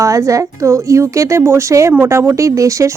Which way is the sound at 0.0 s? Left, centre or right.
Right.